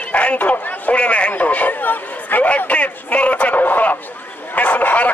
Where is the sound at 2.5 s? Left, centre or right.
Left.